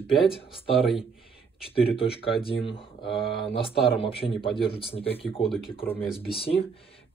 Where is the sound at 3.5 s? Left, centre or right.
Centre.